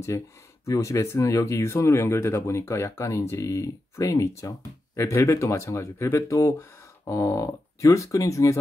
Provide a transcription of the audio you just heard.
이제 V50S는 여기 유선으로 연결되다 보니까 약간의 이제 이 프레임이 있죠. 벨벳도 마찬가지죠. 벨벳도 dual screen 중에서.